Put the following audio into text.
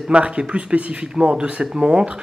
Cette marque et plus spécifiquement de cette montre.